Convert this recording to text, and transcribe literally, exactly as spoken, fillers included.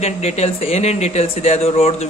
Details ಏನೇನ್ details ಇದೆ, ಅದು ರೋಡ್.